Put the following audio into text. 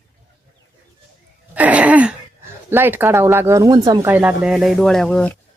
Light काढावं लागन, ऊन चमकाय लागलंय लय डोळ्यावर.